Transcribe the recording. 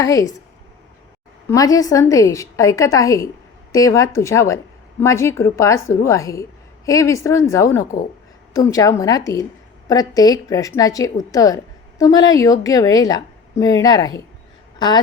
आहेस, माझे संदेश ऐकत आहे, तेव्हा तुझ्यावर माझी कृपा सुरू आहे हे विसरून जाऊ नको. तुमच्या मनातील प्रत्येक प्रश्नाचे उत्तर तुम्हाला योग्य वेळेला मिळणार आहे. आज.